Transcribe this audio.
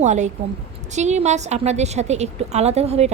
আলাইকুম। চিংড়ি মাছ আপনাদের সাথে একটু আলাদাভাবে।